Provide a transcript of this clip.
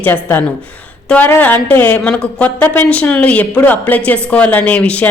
చేస్తాను. అంటే మనకు కొత్త పెన్షన్లు ఎప్పుడు అప్లై చేసుకోవాలనే విషయాన్ని.